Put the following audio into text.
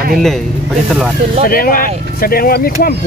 เรื่อยๆ ไปตลอด ขึ้นรถ แสดงว่ามีความผ